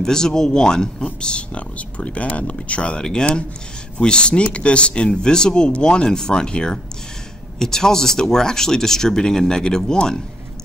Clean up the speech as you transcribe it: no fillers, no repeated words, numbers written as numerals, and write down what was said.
Invisible 1, oops, that was pretty bad. Let me try that again. If we sneak this invisible 1 in front here, it tells us that we're actually distributing a negative 1.